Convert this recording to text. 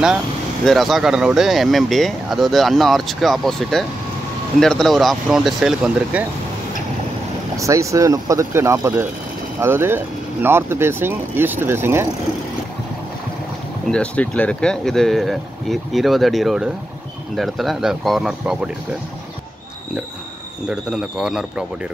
இது Raza garden road, MMDA, அதாவது அண்ணா ஆர்ச்சுக்கு opposite. இந்த இடத்துல ஒரு ஆஃப் கிரவுண்டு சேலுக்கு வந்திருக்கு. சைஸு 30க்கு 40, அதாவது north facing east facing இந்த ஸ்ட்ரீட்டில் இருக்குது. இது 20 அடி ரோடு. இந்த இடத்துல இந்த கார்னர் ப்ராப்பர்ட்டி இருக்குது. இந்த இடத்துல இந்த கார்னர் ப்ராப்பர்ட்டி இருக்குது.